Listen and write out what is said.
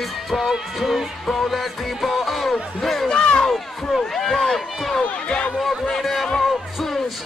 Depot, two, Roll that Depot, O, L, O, crew, roll, go, got more green than Whole Foods.